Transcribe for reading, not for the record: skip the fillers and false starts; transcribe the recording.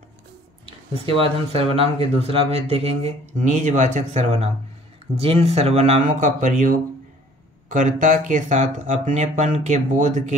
उसके बाद हम सर्वनाम के दूसरा भेद देखेंगे, निजवाचक सर्वनाम। जिन सर्वनामों का प्रयोग कर्ता के साथ अपनेपन के बोध के।